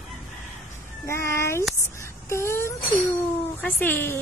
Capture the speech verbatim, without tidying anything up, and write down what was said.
Guys, thank you. Kasi